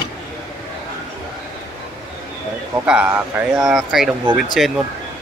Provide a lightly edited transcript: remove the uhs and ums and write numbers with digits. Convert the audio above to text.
Đấy, có cả cái khay đồng hồ bên trên luôn.